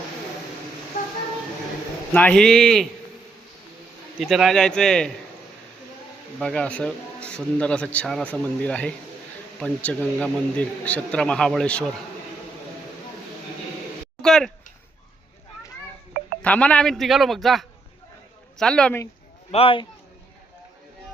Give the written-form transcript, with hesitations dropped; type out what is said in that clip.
नाही, तिथे नाही जायचंय. बघा, असं सुंदर असं छान असं मंदिर आहे, पंचगंगा मंदिर, क्षेत्र महाबळेश्वर. लवकर थांबा ना, आम्ही निघालो मग. जा, चाललो आम्ही, बाय.